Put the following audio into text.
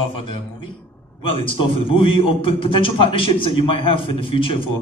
For the movie? Well, in store for the movie or potential partnerships that you might have in the future for.